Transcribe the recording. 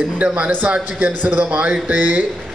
എന്റെ മനസാക്ഷിക്കനുസൃതമായിട്ടേ.